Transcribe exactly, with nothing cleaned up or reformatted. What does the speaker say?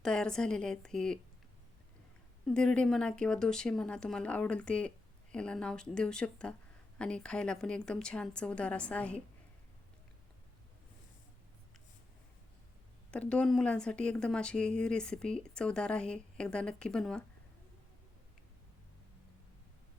तयार झालेले आहेत. हे दिरडे म्हणा किंवा दोशे म्हणा, तुम्हाला आवडेल ते याला नाव देऊ शकता आणि खायला पण एकदम छान चवदार असं आहे. तर दोन मुलांसाठी एकदम अशी ही रेसिपी चवदार आहे, एकदा नक्की बनवा.